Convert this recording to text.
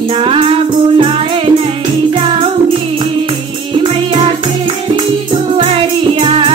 ना बुलाए नहीं जाऊंगी मैया तेरी दुआरिया।